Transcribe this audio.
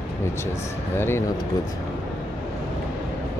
Which is very not good.